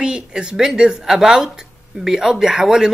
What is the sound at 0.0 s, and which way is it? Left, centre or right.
Speech, centre.